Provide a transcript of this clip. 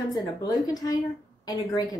Comes in a blue container and a green container.